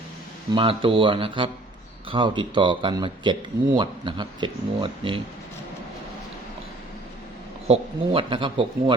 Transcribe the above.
มาตัวนะครับ เข้าติดต่อกันมา7งวดนะครับ7งวดนี้6งวดนะครับ6งวด